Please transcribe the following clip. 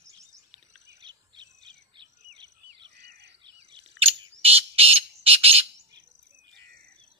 (no speech)